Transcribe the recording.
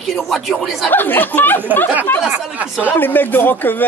Les voitures ou les avions, les cours, toute la salle qui se lève. Les mecs de Rock.